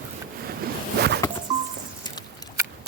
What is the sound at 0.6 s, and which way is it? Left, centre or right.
Zipper, right.